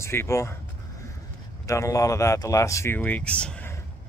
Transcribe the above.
People. I've done a lot of that the last few weeks.